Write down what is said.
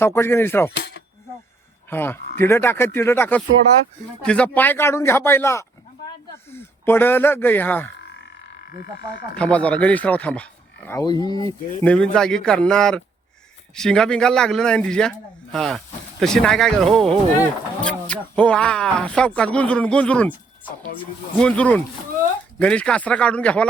सावकाश गणेशराव. हा, तिडं टाकत तिडं टाकत सोडा. तिचा पाय काढून घ्या पहिला. पडल गई. हा, थांबा जरा गणेशराव, थांबा. अहो, ही नवीन जागी करणार. शिंगा बिंगा लागलं नाही ना तिच्या? हा, तशी नाही काय कर. हो हो हो हो. हा, सावकाश, गुंजरून गुंजरून गुंजरून. गणेश, कासरा काढून घ्यावा.